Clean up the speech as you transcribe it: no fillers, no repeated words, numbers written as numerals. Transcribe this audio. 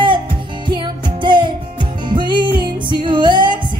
Count the dead, waiting to exhale.